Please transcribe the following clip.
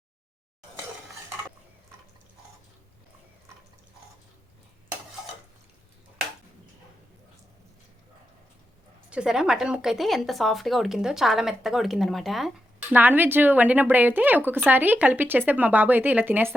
చూసారా మటన్ ముక్క అయితే ఎంత సాఫ్ట్గా ఉడికిందో, చాలా మెత్తగా ఉడికిందనమాట. నాన్ వెజ్ వండినప్పుడు అయితే ఒక్కొక్కసారి కలిపిచ్చేస్తే మా బాబు అయితే ఇలా తినేస్తాడు.